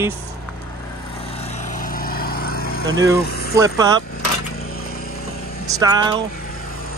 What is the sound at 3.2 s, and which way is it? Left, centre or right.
Speech, left.